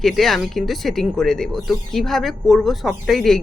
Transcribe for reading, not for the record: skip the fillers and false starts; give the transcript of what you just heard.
কেটে আমি কিন্তু সেটিং করে দেব। তো কিভাবে করব সবটাই।